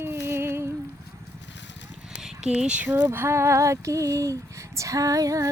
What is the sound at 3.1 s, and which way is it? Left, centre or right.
Female singing, right.